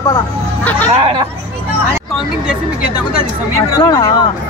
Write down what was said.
Counting చేసి మీకు ఎంత అది ఇస్తాం. అట్లానా?